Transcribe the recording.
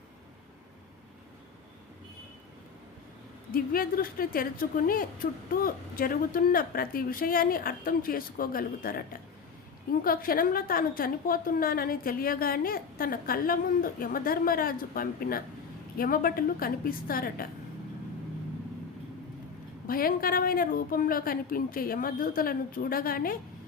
దివ్య దృష్టి తెరుచుకుని చుట్టూ జరుగుతున్న ప్రతి విషయాన్ని అర్థం చేసుకోగలుగుతారట. ఇంకో క్షణంలో తాను చనిపోతున్నానని తెలియగానే తన కళ్ళ ముందు యమధర్మరాజు పంపిన యమభటులు కనిపిస్తారట. భయంకరమైన రూపంలో కనిపించే యమదూతలను చూడగానే